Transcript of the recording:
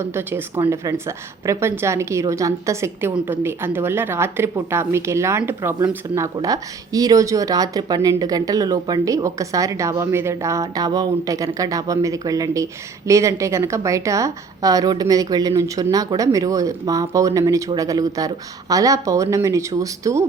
చేసుకోండి ఫ్రెండ్స్. ప్రపంచానికి ఈరోజు అంత శక్తి ఉంటుంది. అందువల్ల రాత్రిపూట మీకు ఎలాంటి ప్రాబ్లమ్స్ ఉన్నా కూడా ఈరోజు రాత్రి 12 గంటల లోపండి ఒక్కసారి డాబా మీద డాబా ఉంటే కనుక డాబా మీదకి వెళ్ళండి. లేదంటే కనుక బయట రోడ్డు మీదకి వెళ్ళి నుంచున్నా కూడా మీరు మా పౌర్ణమిని చూడగలుగుతారు. అలా పౌర్ణమిని చూస్తూ.